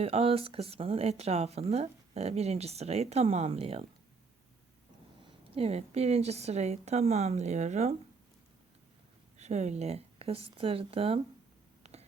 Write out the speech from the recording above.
Ağız kısmının etrafını birinci sırayı tamamlayalım. Evet, birinci sırayı tamamlıyorum. Şöyle kıstırdım.